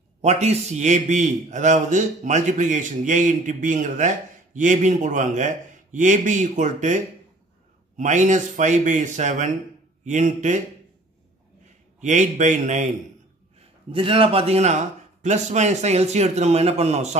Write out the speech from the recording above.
What is AB? அதாவது multiplication A into பிங்கிறத ஏபின்னு போடுவாங்க. AB equal to -5 by 7 into 8 by 9. ஜெனரலாக பார்த்தீங்கன்னா ப்ளஸ் மைனஸ் தான் எல்சிஎம் எடுத்து நம்ம என்ன பண்ணோம்?